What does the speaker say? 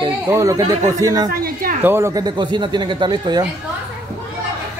Todo lo que es de cocina, todo lo que es de cocina tiene que estar listo ya.